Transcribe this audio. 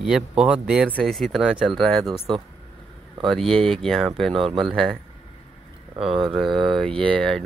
ये बहुत देर से इसी तरह चल रहा है दोस्तों। और ये एक यहाँ पे नॉर्मल है और ये।